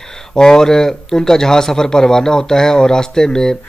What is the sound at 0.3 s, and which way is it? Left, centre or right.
Speech, centre.